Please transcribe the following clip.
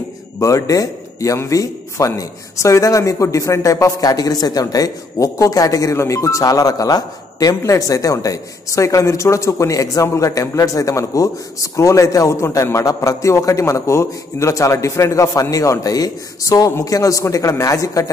Birthday, MV, funny. So ఈ విధంగా మీకు different type of categories అయితే ఉంటాయి. ఒక్కో కేటగిరీలో మీకు చాలా రకాల టెంప్లెట్స్ అయితే ఉంటాయి. సో ఇక్కడ మీరు చూడొచ్చు, కొన్ని ఎగ్జాంపుల్ గా టెంప్లెట్స్ అయితే మనకు స్క్రోల్ అయితే అవుతుంటాయి అనమాట. ప్రతి ఒక్కటి మనకు ఇందులో చాలా డిఫరెంట్ గా ఫన్నీగా ఉంటాయి. సో ముఖ్యంగా చూసుకుంటే ఇక్కడ మ్యాజిక్ కట్.